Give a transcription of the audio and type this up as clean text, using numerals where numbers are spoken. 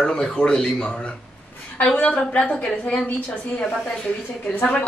Lo mejor de Lima, ¿verdad? ¿Algún otro plato que les hayan dicho así, aparte de ceviche, que les han